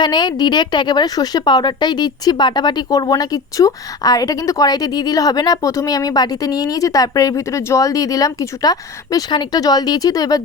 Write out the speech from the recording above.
এখানে ডিরেক্ট একেবারে সর্ষে পাউডারটাই দিচ্ছি, বাটাবাটি করবো না কিচ্ছু। আর এটা কিন্তু কড়াইতে দিয়ে দিলে হবে না, প্রথমেই আমি বাটিতে নিয়ে নিয়েছি, তারপরে এর ভিতরে জল দিয়ে দিলাম কিছুটা, বেশ খানিকটা জল দিয়েছি। তো এবার